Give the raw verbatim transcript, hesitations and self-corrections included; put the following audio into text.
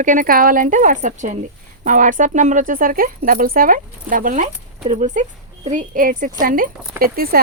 ఎవరికైనా కావాలంటే వాట్సాప్ చేయండి. మా వాట్సాప్ నెంబర్ వచ్చేసరికి double seven double nine triple six three eight six అండి. ప్రతి.